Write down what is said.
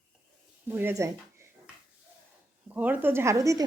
ভরে যায়। ঘর তো ঝাড়ু দিতে।